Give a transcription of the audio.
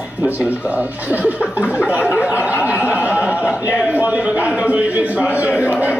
This was bad. Yeah, funny, but that doesn't exist, man.